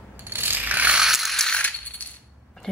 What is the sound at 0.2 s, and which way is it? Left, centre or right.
Pulleys, right.